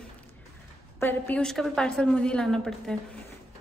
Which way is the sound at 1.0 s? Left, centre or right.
Centre.